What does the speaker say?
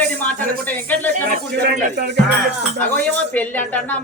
మాట్లాడుకుంటే వెంకటలక్ష్మి అగో ఏమో పెళ్లి అంటన్నా.